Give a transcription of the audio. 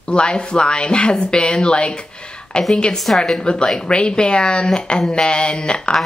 lifeline has been like, I think it started with like Ray-Ban, and then I